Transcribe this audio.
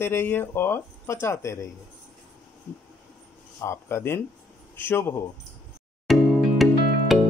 रहिए और पचाते रहिए। आपका दिन शुभ हो।